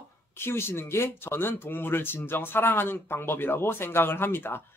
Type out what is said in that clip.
키우시는 게 저는 동물을 진정 사랑하는 방법이라고 생각을 합니다.